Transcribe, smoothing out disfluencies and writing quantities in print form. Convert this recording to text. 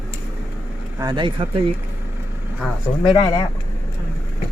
ได้ครับได้อีก สมมติไม่ได้แล้ว